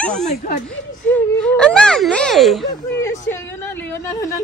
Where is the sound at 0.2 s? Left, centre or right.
Left.